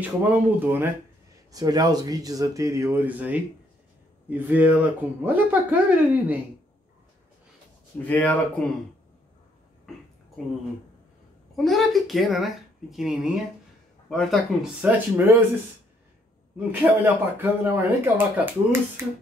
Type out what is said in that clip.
Como ela mudou, né? Se olhar os vídeos anteriores aí e ver ela com... Olha pra câmera, neném! Ver ela com... Quando era pequena, né? Pequenininha. Agora tá com 7 meses. Não quer olhar pra câmera, mas nem com a vacatuça.